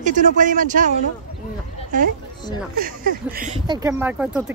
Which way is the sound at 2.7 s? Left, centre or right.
Right.